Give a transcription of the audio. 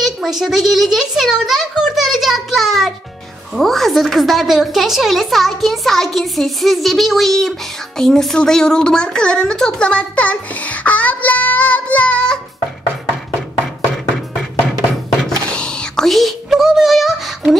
Maşa da gelecek, seni oradan kurtaracaklar. Oh, hazır kızlar da yokken şöyle sakin sakin sessizce bir uyuyayım. Ay nasıl da yoruldum arkalarını toplamaktan. Abla abla. Ay ne oluyor ya? O